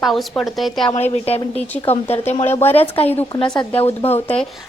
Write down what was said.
पाऊस पडतोय, त्यामुळे व्हिटॅमिन डीची कमतरतेमुळे बऱ्याच काही दुखणं सध्या उद्भवतंय.